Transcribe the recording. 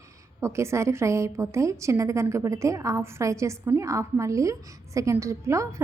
ఒకేసారి ఫ్రై అయిపోతాయి. చిన్నది కనుక పెడితే హాఫ్ ఫ్రై చేసుకుని హాఫ్ మళ్ళీ సెకండ్ ట్రిప్లో.